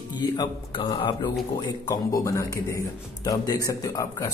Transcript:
ये अब आप लोगों को एक कॉम्बो बना के देगा। तो आप देख सकते हो आपका।